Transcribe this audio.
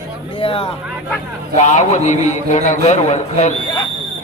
Gavdevi Indrenagar Vadkhal.